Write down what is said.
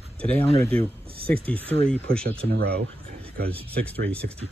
Today I'm gonna do 63 push-ups in a row because 6, 3, 63.